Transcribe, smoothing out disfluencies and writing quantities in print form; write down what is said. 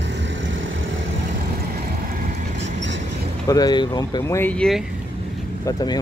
Por ahí rompemuelle. Acá también.